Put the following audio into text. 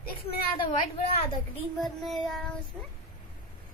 देखिए मैंने आधा व्हाइट भरा, आधा ग्रीन भरने जा रहा हूँ इसमें।